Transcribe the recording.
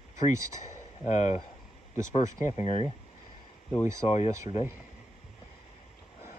Priest dispersed camping area that we saw yesterday.